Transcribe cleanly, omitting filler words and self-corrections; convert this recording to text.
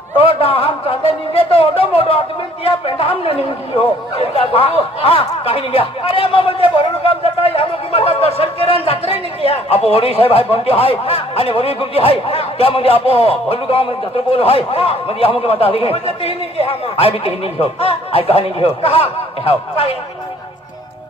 तो डाहम चांदे निंगे तो ओडो मोडो आदमी तिया पेंडाम ने निंगी हो। हा। काही निंग्या? अरे, मग म्हणजे भरुड गाम जाता, यामोगी माता दर्शन केरान जात्रे निंगी हा। आपो वडील साहेब हाय, बंटी हाय, आणि वडील गुरुजी हाय, त्यामध्ये आपो भरुड गाव मध्ये जात्रा बोल हाय, म्हणजे यामोगी माता हरी। म्हणजे तीही निंगी हा मा। आय बी तीही निंगी हो। हा। आय कहा निंगी हो? कहा? हो। काय?